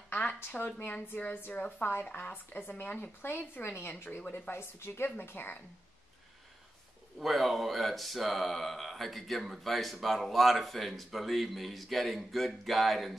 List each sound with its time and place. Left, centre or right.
0.1 s a sound: left
0.6 s speech: left
4.3 s speech: left
7.2 s speech: centre